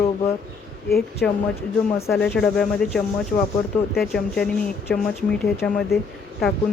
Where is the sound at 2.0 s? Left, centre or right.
Centre.